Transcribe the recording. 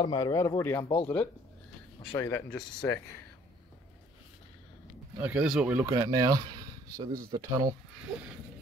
Motor out. I've already unbolted it. I'll show you that in just a sec. Okay, this is what we're looking at now. So this is the tunnel.